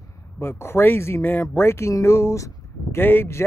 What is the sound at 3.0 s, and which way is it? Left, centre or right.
Speech, left.